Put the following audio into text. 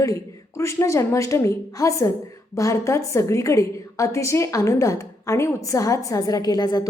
कृष्ण जन्माष्टमी हा सण भारतात सगळीकडे अतिशय आनंदात आणि उत्साहात साजरा केला जातो.